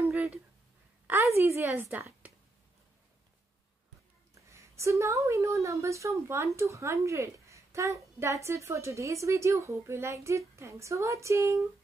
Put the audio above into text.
100. As easy as that. So now we know numbers from 1 to 100. That's it for today's video. Hope you liked it. Thanks for watching.